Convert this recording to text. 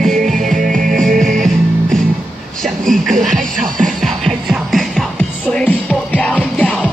像一棵海草，海草，海草，海草，随波飘摇。